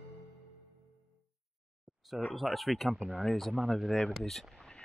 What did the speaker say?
So it looks like there's free camping around here. There's a man over there with his